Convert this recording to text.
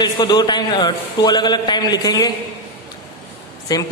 इसको दो time, to अलग अलग टाइम लिखेंगे। सिंपल।